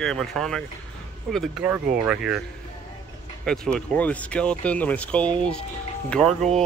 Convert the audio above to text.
Animatronic. Look at the gargoyle right here. That's really cool. All these skeletons, I mean skulls, gargoyle.